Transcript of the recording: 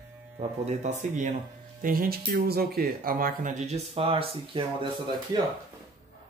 Para poder estar seguindo. Tem gente que usa o quê? A máquina de disfarce, que é uma dessa daqui, ó.